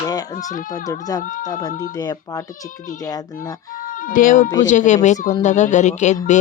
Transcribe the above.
ಒಂದು ಸ್ವಲ್ಪ ದೊಡ್ಡದಾಗ್ತಾ ಬಂದಿದೆ, ಪಾಟು ಚಿಕ್ಕದಿದೆ, ಅದನ್ನು ದೇವ್ರ ಪೂಜೆಗೆ ಬೇಕು ಅಂದಾಗ ಗರಿಕೆ.